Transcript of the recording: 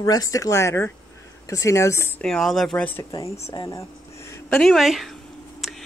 Rustic ladder, because he knows, you know, I love rustic things. And but anyway,